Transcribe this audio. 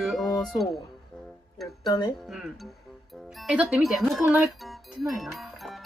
ああ、そう。言ったね。うん。え、だって見て、もうこんな減ってないな。